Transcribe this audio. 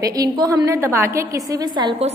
इनको हमने दबा के किसी भी सेल को।